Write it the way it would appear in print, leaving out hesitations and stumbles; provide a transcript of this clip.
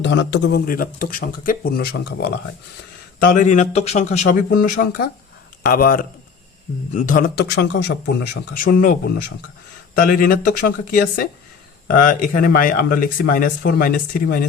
ধনাত্মক এবং ঋণাত্মক সংখ্যাকে পূর্ণ সংখ্যা বলা হয়। তাহলে ঋণাত্মক সংখ্যা সবই পূর্ণ সংখ্যা, আবার ধনাত্মক সংখ্যাও সব পূর্ণ সংখ্যা, শূন্যও পূর্ণ সংখ্যা। তাহলে ঋণাত্মক সংখ্যা কি আছে? এখানে আমরা লিখছি -4, -3,